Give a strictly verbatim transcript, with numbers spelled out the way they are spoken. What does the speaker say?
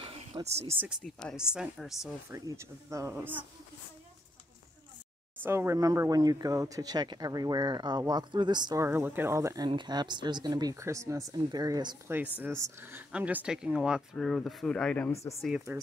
Let's see, sixty-five cents or so for each of those. So remember, when you go to check everywhere, uh, walk through the store, look at all the end caps. There's gonna be Christmas in various places. I'm just taking a walk through the food items to see if there's